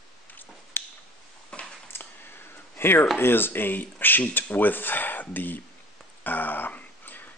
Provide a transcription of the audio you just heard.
Here is a sheet with the